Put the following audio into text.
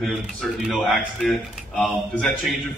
Him, certainly no accident. Does that change your